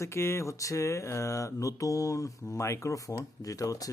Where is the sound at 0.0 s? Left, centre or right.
Left.